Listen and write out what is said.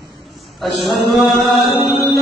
أشهد أن.